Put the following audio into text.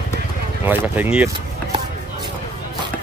Lĕ wehត្រីងៀត។